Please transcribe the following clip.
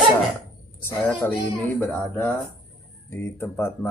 Saya kali ini berada di tempat.